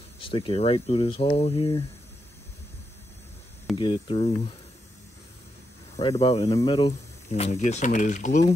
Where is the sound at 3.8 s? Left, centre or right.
Centre.